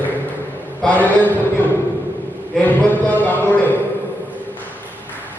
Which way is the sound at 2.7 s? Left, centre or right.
Left.